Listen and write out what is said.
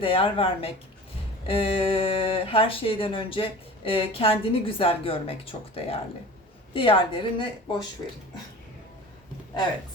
Değer vermek, her şeyden önce kendini güzel görmek çok değerli. Diğerlerini boş verin. Evet.